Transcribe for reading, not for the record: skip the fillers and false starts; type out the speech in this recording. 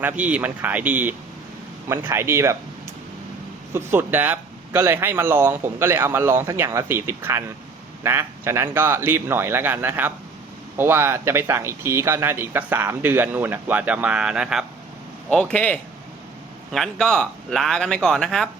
นะพี่มันขายดี มันขายดีแบบ สุดๆนะครับ ก็เลยให้มาลองผมก็เลยเอามาลองสักอย่างละ40คันนะฉะนั้นก็รีบหน่อยแล้วกันนะครับ เพราะว่าจะไปสั่งอีกทีก็น่าจะอีกสัก3 เดือนนู่นนะกว่าจะมานะครับ โอเค งั้นก็ลากันไปก่อนนะครับ